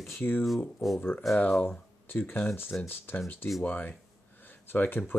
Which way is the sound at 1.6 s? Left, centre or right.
Left.